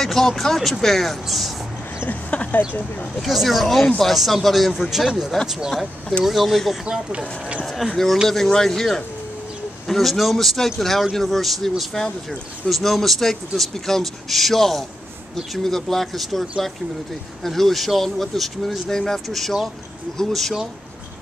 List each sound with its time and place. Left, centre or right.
0.0 s speech: centre
2.0 s speech: left
3.2 s speech: centre
5.7 s speech: centre
6.9 s speech: right
8.3 s speech: centre